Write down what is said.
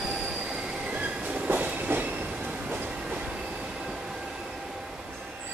(no speech)